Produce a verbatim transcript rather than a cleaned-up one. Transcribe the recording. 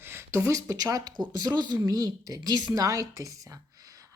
То ви спочатку зрозумійте, дізнайтеся.